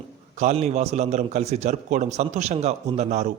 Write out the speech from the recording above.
Colony వాసులందరం కలిసి జరుపుకోవడం సంతోషంగా ఉందన్నారు.